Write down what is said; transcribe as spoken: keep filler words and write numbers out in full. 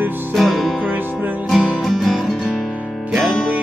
Southern Christmas. Can we?